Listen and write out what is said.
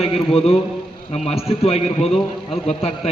ಆಗಿರ್ಬೋದು, ನಮ್ಮ ಅಸ್ತಿತ್ವ ಆಗಿರ್ಬೋದು, ಅದು ಗೊತ್ತಾಗ್ತಾ.